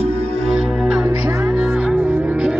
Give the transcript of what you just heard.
I'm kinda.